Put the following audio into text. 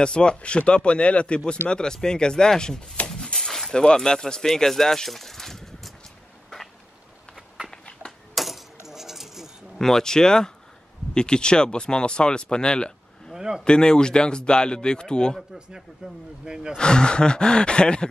Nes va, šita panelė tai bus 1,50 m. Tai va, 1,50 m. Nuo čia iki čia bus mano saulės panelė. Nu jo, tai jinai uždengs dalį daiktų. Elektros niekur ten, žinai, nes.